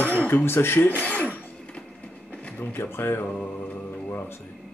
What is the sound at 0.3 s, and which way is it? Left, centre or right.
Speech, left.